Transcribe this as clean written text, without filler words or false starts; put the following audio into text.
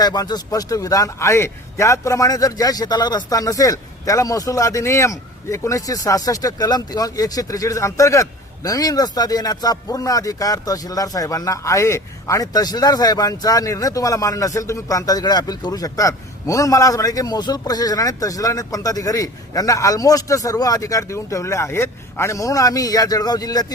साहेबांचं स्पष्ट विधान आहे. त्याचप्रमाणे जर ज्या शेताला रस्ता नसेल त्याला महसूल अधिनियम 1966 कलम 143 अंतर्गत नवीन रस्ता देण्याचा पूर्ण अधिकार तहसीलदार साहेबांना आहे आणि तहसीलदार साहेबांचा निर्णय तुम्हाला मान्य नसेल, तुम्ही प्रांताधिकारी अपील करू शकतात. म्हणून मला असं म्हणायचं की महसूल प्रशासनाने तहसीलदार आणि प्रांताधिकारी यांना ऑलमोस्ट सर्व अधिकार देऊन ठेवलेले आहेत आणि म्हणून आम्ही या जळगाव जिल्ह्यातील.